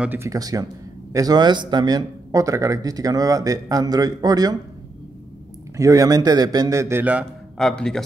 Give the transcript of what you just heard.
Notificación. Eso es también otra característica nueva de Android Oreo y obviamente depende de la aplicación.